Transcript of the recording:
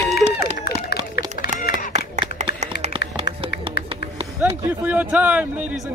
Thank you for your time, ladies and